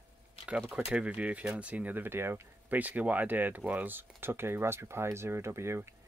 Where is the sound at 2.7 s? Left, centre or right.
Centre.